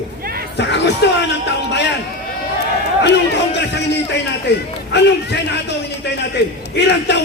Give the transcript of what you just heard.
Sa kagustuhan ng taong bayan. Anong Congress ang hinihintay natin? Anong Senado ang hinihintay natin? Ilang taon?